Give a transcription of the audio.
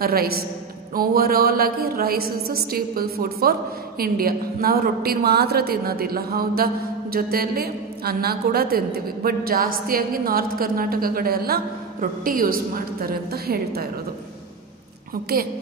Rice. Over all ಆಗಿ rice is the staple food for India. ನಾವು ರೊಟ್ಟಿ ಮಾತ್ರ ತಿನ್ನೋದಿಲ್ಲ, ಹೌದಾ? ಜೊತೆಯಲ್ಲಿ ಅನ್ನ ಕೂಡ ತಿಂತೀವಿ. ಬಟ್ ಜಾಸ್ತಿಯಾಗಿ ನಾರ್ತ್ ಕರ್ನಾಟಕ ಕಡೆ ಎಲ್ಲ ರೊಟ್ಟಿ ಯೂಸ್ ಮಾಡ್ತಾರೆ ಅಂತ ಹೇಳ್ತಾ ಇರೋದು. ಓಕೆ.